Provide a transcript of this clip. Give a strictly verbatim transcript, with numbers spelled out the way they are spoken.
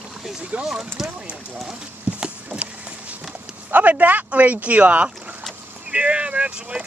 Is he gone? No, he ain't gone. Oh, but that wake you up. Yeah, that's wake.